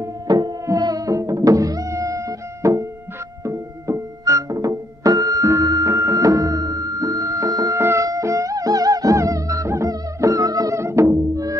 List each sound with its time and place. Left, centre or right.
0.3 s music: right
10.8 s music: right